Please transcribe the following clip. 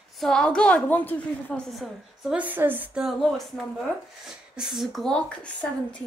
So I'll go like 1, 2, 3, 4, 5, 6, 7. So this is the lowest number. This is a Glock 17.